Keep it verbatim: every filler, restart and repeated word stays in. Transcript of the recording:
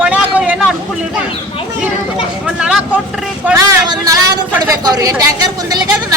ಓಣ್ಯಾಗ ಏನೋ ಅನುಕೂಲ ಇಲ್ರಿ ನೀರಿಂದು. ಒಂದ್ ನಳ ಕೊಟ್ರಿ. ಹಾ, ಒಂದ್ ನಳ ಆದ್ರೂ ಕೊಡ್ಬೇಕು ಅವ್ರಿಗೆ. ಟ್ಯಾಂಕರ್ ಕುಂದಲಿಕ್ಕೆ.